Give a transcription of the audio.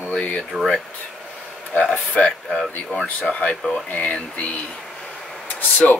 A direct effect of the Orangecell Hypo and the silver.